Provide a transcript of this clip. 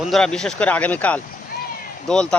বন্ধুরা, বিশেষ করে আগামীকাল দোল।